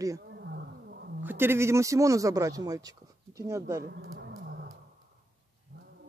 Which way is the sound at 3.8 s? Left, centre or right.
Right.